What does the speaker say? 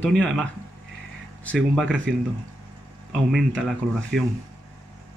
Además, según va creciendo, aumenta la coloración.